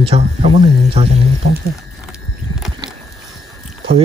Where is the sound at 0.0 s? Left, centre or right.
Right.